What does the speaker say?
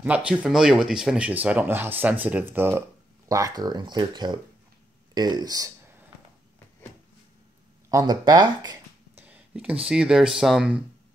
I'm not too familiar with these finishes, so I don't know how sensitive the lacquer and clearcoat is. On the back, you can see there's some